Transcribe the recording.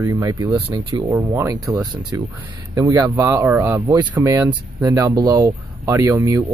You might be listening to or wanting to listen to. Then we got voice commands, then down below, audio mute.